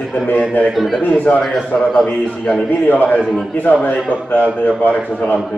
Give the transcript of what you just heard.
Sitten miehet 45 sarjassa rata 5 Jani Viljola Helsingin Kisaveikot täältä jo 800 metrin.